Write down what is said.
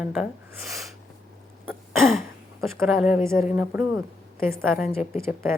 అంట. పుష్కరాలు అవి జరిగినప్పుడు తీస్తారని చెప్పారు.